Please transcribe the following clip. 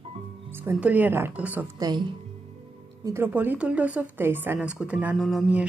Sfântul Ierarh Dosoftei. Mitropolitul Dosoftei s-a născut în anul